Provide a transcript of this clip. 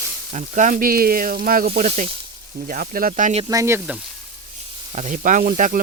आणि काम बी मागं पडत आहे, म्हणजे आपल्याला ताण येत नाही एकदम. आता हे पांगून टाकलं.